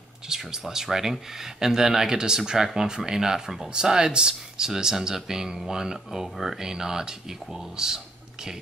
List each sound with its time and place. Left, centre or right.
0.3 s speech: centre